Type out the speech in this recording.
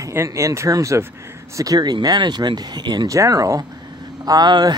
In terms of security management in general,